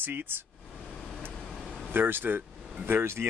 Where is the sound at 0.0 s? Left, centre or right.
Right.